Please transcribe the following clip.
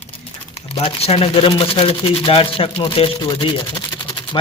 બાદશાહના ગરમ મસાલાથી દાળ શાકનો ટેસ્ટ વધી જશે.